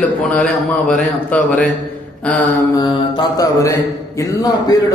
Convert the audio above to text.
போனாலே அம்மா வரேன், அத்தா வரேன், தாத்தா வரேன், எல்லா பேரோட.